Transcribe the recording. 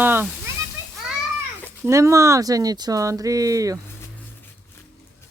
Нема вже нічого, Андрію.